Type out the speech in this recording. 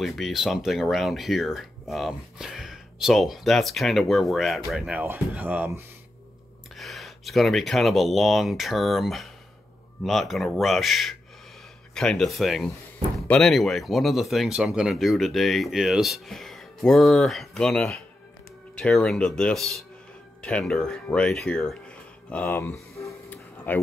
Be something around here. So that's kind of where we're at right now. It's going to be kind of a long-term, not going to rush kind of thing. But anyway, one of the things I'm going to do today is we're going to tear into this tender right here. I